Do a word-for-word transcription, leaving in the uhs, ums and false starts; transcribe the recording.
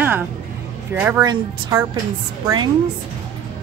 If you're ever in Tarpon Springs,